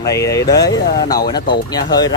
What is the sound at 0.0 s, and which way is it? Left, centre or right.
Speech, centre.